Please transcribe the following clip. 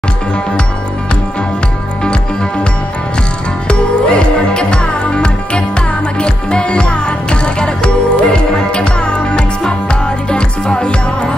Makes my body dance for you.